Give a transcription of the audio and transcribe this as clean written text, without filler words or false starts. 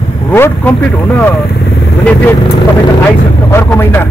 Road complete हुने date तपाईँको आइसक्यो अर्को महिना।